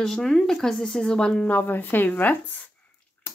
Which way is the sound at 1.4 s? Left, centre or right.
Left.